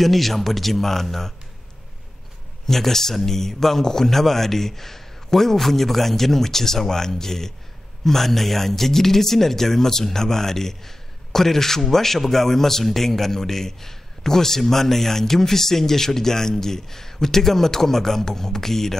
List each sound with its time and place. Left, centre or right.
0.0 s speech: centre
2.6 s speech: centre